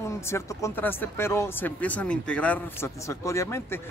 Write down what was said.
Un cierto contraste, pero se empiezan a integrar satisfactoriamente.